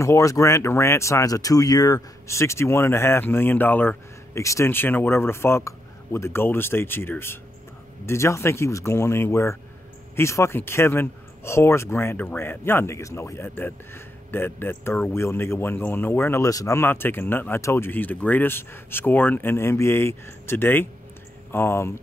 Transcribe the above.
Horace Grant Durant signs a 2-year, $61.5 million extension or whatever the fuck with the Golden State Cheaters. Did y'all think he was going anywhere? He's fucking Kevin Horace Grant Durant. Y'all niggas know that third wheel nigga wasn't going nowhere. Now listen, I'm not taking nothing. I told you he's the greatest scorer in the NBA today.